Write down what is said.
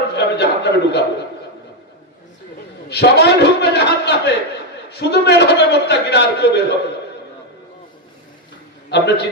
আমি জাহান্নামে ঢুকাবো। সবাই ঢুকবে জাহান্নামে, শুধু বের হবে মুত্তাকিরা, আর কেউ বের হবে না। আপনার।